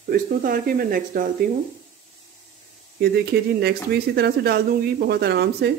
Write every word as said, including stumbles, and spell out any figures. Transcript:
तो इसको उतार के मैं नेक्स्ट डालती हूँ। ये देखिए जी, नेक्स्ट भी इसी तरह से डाल दूँगी बहुत आराम से।